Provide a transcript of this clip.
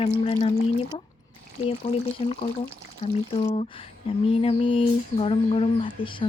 আমরা নামিয়ে নেব, দিয়ে পরিবেশন করব। আমি তো নামিয়ে নামিয়েই গরম গরম ভাতের সঙ্গে।